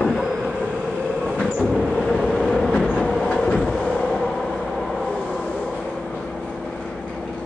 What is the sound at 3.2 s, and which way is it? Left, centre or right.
Train, centre.